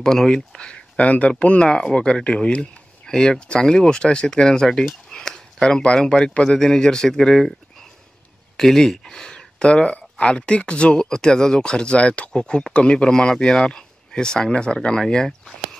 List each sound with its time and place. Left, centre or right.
0.0 s speech: centre
8.5 s speech: centre